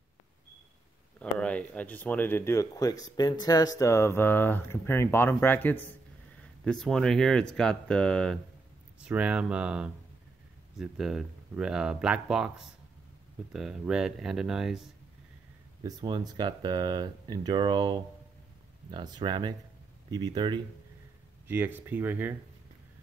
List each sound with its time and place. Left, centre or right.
1.2 s speech: centre
15.8 s speech: centre
21.5 s speech: centre